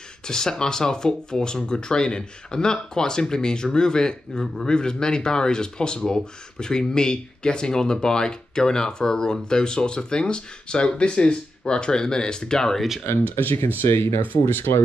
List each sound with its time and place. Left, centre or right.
0.2 s speech: centre
13.7 s speech: left